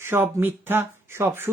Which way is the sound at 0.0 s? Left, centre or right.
Right.